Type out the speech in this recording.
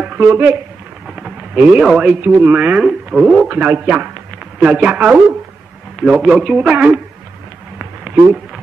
ខ្លួនទេអេអីជូនម៉ានអូខ្នើយចាស់ខ្នើយចាស់ឪលោកយកជូតហ្នឹងជូត។